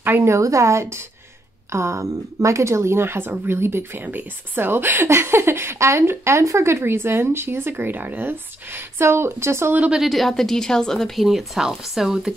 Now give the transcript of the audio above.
I know that Myka Jelina has a really big fan base, so and for good reason. She is a great artist. So just a little bit about the details of the painting itself. So the